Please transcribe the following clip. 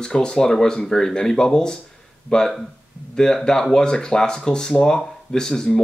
Coleslaw, there wasn't very many bubbles, but that was a classical slaw. This is